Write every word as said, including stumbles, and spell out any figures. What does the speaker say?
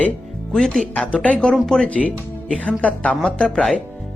কুয়েতে এতটাই গরম পড়ে যে এখানকার তাপমাত্রা প্রায়।